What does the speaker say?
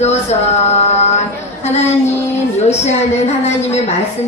조선 하나님 요시야는 하나님의 말씀.